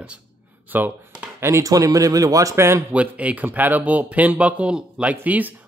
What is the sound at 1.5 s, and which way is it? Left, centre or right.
Speech, right.